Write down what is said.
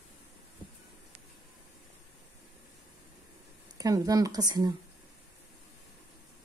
كنبدا نقص هنا.